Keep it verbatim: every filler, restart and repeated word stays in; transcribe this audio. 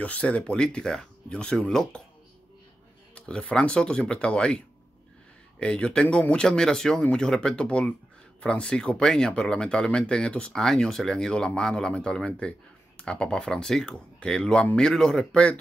Yo sé de política, yo no soy un loco. Entonces, Fran Soto siempre ha estado ahí. Eh, yo tengo mucha admiración y mucho respeto por Francisco Peña, pero lamentablemente en estos años se le han ido la mano, lamentablemente, a papá Francisco, que lo admiro y lo respeto.